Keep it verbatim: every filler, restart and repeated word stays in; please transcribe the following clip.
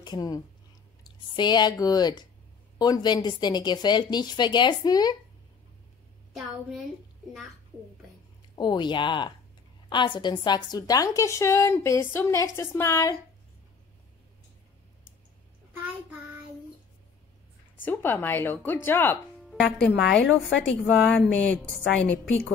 Sehr gut. Und wenn es dir gefällt, nicht vergessen: Daumen nach oben. Oh ja. Also, dann sagst du Dankeschön, bis zum nächsten Mal. Bye, bye. Super, Milo. Good job. Nachdem Milo fertig war mit seinen Pico